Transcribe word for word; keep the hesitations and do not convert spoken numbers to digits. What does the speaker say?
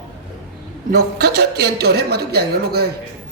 นกเขาชัดเจนโจทย์ให้มาทุกอย่างแล้วลูกเอ้ย